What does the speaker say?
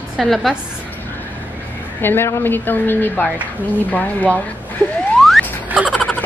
Sa labas. Yan, meron kami ditong mini bar. Mini bar, wow.